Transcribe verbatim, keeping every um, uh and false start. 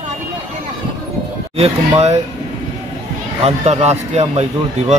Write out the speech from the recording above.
एक मई अंतर्राष्ट्रीय मजदूर दिवस।